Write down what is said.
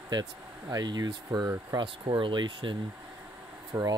That's I use for cross correlation for all.